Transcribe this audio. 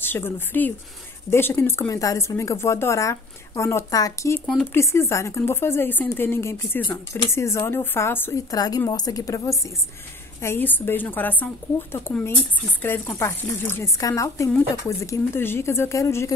Chegando frio, deixa aqui nos comentários pra mim que eu vou adorar anotar aqui quando precisar, né? Que eu não vou fazer isso sem ter ninguém precisando. Precisando, eu faço e trago e mostro aqui pra vocês. É isso, beijo no coração, curta, comenta, se inscreve, compartilha os vídeos nesse canal. Tem muita coisa aqui, muitas dicas. Eu quero dicas.